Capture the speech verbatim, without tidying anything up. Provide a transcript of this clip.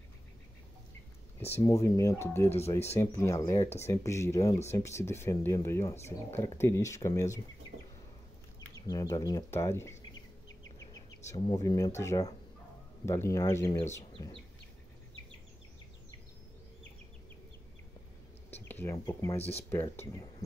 Esse movimento deles aí, sempre em alerta, sempre girando, sempre se defendendo aí, ó. Isso é característica mesmo, né, da linha Tari. Esse é um movimento já da linhagem mesmo, né? Esse aqui já é um pouco mais esperto, né?